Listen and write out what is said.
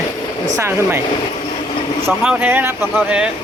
มันสร้างขึ้นใหม่ สองเพลาแท้นะครับสองเพลาแท้